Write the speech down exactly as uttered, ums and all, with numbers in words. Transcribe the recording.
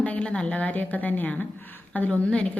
ഉണ്ടെങ്കിൽ നല്ല കാര്യമൊക്കെ തന്നെയാണ്. അതിലൊന്നും എനിക്ക്.